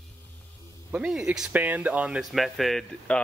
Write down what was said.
Let me expand on this method.